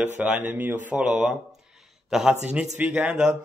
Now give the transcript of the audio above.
Für eine Mio Follower. Da hat sich nichts viel geändert.